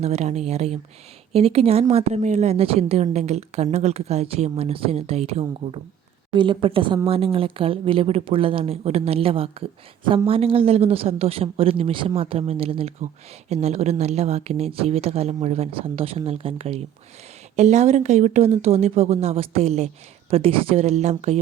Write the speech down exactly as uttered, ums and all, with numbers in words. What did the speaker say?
ന്നവരാണ് ഏറെയും. എനിക്ക് ഞാൻ മാത്രമേയുള്ളൂ എന്ന ചിന്തയുണ്ടെങ്കിൽ കണ്ണുകൾക്ക് കാഴ്ചയും മനസ്സിന് ധൈര്യവും കൂടും. വിലപ്പെട്ട സമ്മാനങ്ങളെക്കാൾ വിലപിടിപ്പുള്ളതാണ് ഒരു നല്ല വാക്ക്. സമ്മാനങ്ങൾ നൽകുന്ന സന്തോഷം ഒരു നിമിഷം മാത്രമേ നിലനിൽക്കൂ. എന്നാൽ ഒരു നല്ല വാക്കിന് ജീവിതകാലം മുഴുവൻ സന്തോഷം നൽകാൻ കഴിയും. എല്ലാവരും കൈവിട്ടുവെന്ന് തോന്നിപ്പോകുന്ന അവസ്ഥയില്ലേ? പ്രതീക്ഷിച്ചവരെല്ലാം കൈ.